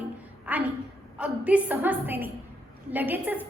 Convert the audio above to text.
आणि अगदी सहजतेने लगेचच.